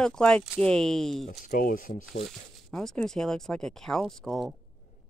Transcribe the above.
Look like a skull of some sort. I was going to say it looks like a cow skull.